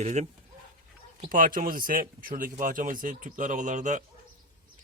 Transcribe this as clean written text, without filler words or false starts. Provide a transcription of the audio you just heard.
Gelelim. Bu parçamız ise, şuradaki parçamız ise tüplü arabalarda.